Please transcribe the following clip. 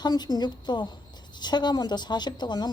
36도, 체감온도 40도가 넘어.